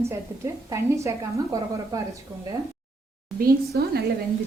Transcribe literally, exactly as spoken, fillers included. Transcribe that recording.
சேர்த்துட்டு தண்ணி சேர்க்காம கொர கொரப்பாக அரைச்சிக்கோங்க. பீன்ஸும் நல்லா வெந்து.